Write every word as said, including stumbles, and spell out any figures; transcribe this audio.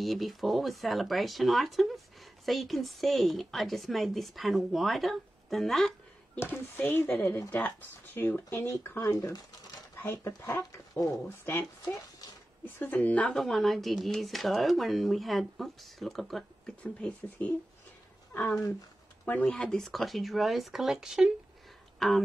Year before with celebration items. So you can see I just made this panel wider than that. You can see that it adapts to any kind of paper pack or stamp set. This was another one I did years ago when we had, oops, look, I've got bits and pieces here. Um, when we had this Cottage Rose collection. Um,